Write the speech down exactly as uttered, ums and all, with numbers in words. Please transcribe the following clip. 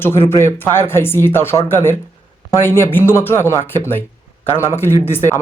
চোখের উপরে ফায়ার খাইছি, তাও শর্ট গানের। আমার এই নিয়ে বিন্দুমাত্র না কোনো আক্ষেপ নাই, কারণ আমাকে লিড দিছে।